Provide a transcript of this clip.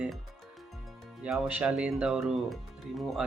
ಯಾವ ಶಾಲೆಯಿಂದ ಅವರು ರಿಮೂವ್.